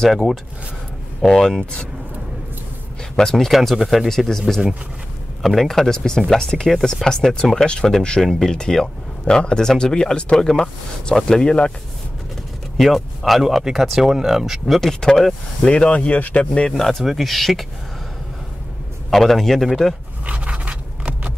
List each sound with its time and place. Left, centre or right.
0.1 s speech: centre
3.2 s speech: centre
6.7 s speech: centre
12.7 s speech: centre
14.8 s speech: centre; by 16.4 s left
16.7 s speech: centre
19.0 s speech: centre
20.2 s scrape: right